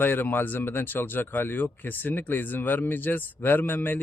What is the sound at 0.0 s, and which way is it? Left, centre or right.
Speech, left.